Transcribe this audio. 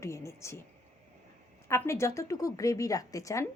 ফুটিয়ে নিচ্ছি। আপনি যতটুকু গ্রেভি রাখতে চান।